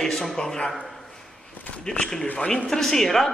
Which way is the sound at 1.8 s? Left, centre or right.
Left.